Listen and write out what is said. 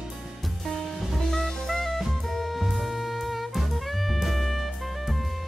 (no speech)